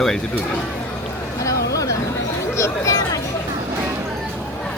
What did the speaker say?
കഴിച്ചിട്ടുമില്ല.